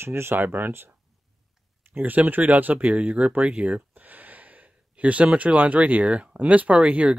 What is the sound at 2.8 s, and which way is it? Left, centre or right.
Speech, right.